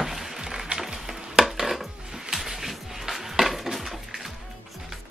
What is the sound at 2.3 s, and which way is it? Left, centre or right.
Music, centre.